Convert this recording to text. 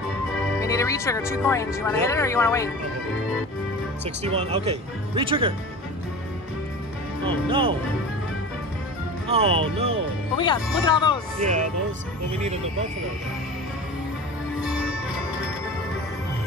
We need a retrigger, 2 coins. You want to hit it or you want to wait? Okay. 61. Okay. Retrigger. Oh, no. Oh, no. But we got, look at all those. Yeah, those. But we needed the buffalo.